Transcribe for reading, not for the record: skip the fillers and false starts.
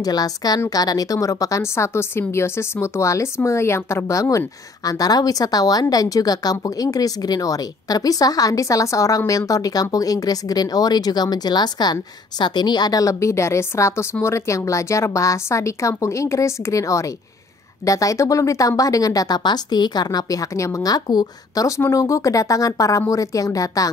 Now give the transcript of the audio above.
Menjelaskan keadaan itu merupakan satu simbiosis mutualisme yang terbangun antara wisatawan dan juga Kampung Inggris Green Ori. Terpisah, Andi, salah seorang mentor di Kampung Inggris Green Ori, juga menjelaskan saat ini ada lebih dari 100 murid yang belajar bahasa di Kampung Inggris Green Ori. Data itu belum ditambah dengan data pasti karena pihaknya mengaku terus menunggu kedatangan para murid yang datang.